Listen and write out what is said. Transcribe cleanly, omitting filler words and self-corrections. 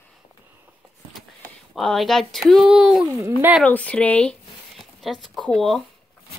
Well, I got two medals today. That's cool.